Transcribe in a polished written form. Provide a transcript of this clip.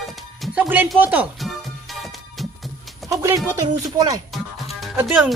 Sob gílen poto. Sob gílen poto rusu polai. Édé.